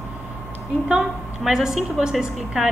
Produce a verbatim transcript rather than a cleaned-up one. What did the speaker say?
Então, mas assim que vocês clicarem